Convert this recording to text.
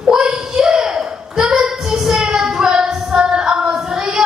وييه، دابا انت سايرة تدوي على السنة الأمازيغية.